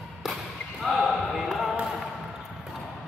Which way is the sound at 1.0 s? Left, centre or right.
Centre.